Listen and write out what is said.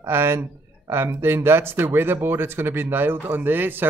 And then that's the weatherboard that's going to be nailed on there. So